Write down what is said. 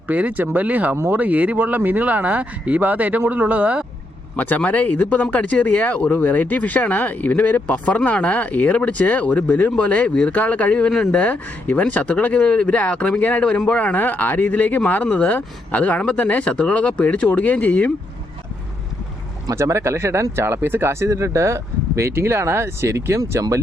പേര് ചെമ്പല്ലി, ഹമ്മൂർ, ഏരി പോലുള്ള മീനുകളാണ് ഈ ഭാഗത്ത് ഏറ്റവും കൂടുതലുള്ളത്. മച്ചന്മാരെ, ഇതിപ്പോൾ നമുക്ക് അടിച്ചു കയറിയ ഒരു വെറൈറ്റി ഫിഷാണ്. ഇവന്റെ പേര് പഫർ എന്നാണ്. ഏറ് പിടിച്ച് ഒരു ബലൂൺ പോലെ വീർക്കാനുള്ള കഴിവ് ഇവനുണ്ട്. ഇവൻ ശത്രുക്കളൊക്കെ ഇവരെ ആക്രമിക്കാനായിട്ട് വരുമ്പോഴാണ് ആ രീതിയിലേക്ക് മാറുന്നത്. അത് കാണുമ്പോൾ തന്നെ ശത്രുക്കളൊക്കെ പേടിച്ച് ഓടുകയും ചെയ്യും. മച്ചന്മാരെ, കലേഷേട്ടൻ ചാളപ്പീസ് കാശ് ചെയ്തിട്ടിട്ട് വെയിറ്റിങ്ങിലാണ്. ശരിക്കും ചെമ്പല്ലി.